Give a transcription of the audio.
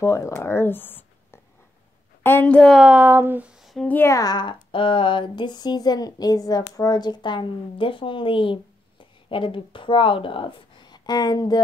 Spoilers. And yeah, this season is a project I'm definitely gonna be proud of. And